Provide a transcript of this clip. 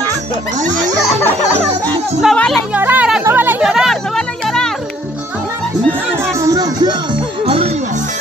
Ay, ay, ay. No vale llorar, no vale llorar, no vale llorar. Gracias. Arriba.